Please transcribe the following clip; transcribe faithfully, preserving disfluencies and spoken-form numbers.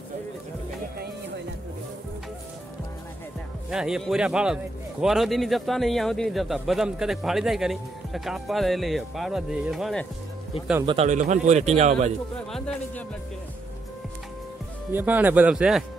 હા, એ પોર્યા ભાળ ઘોર સુધી નહીં જપતા ને અહીંયા સુધી નહીં જપતા. બદામ કદાચ ફાળી જાય કરી તો કાપવા એટલે પાડવા દે. એ ભાણે એક તમને બતાડો એટલે ભાણે પોરી ટીંગાવા બાજુ એ ભાણે બદામ છે.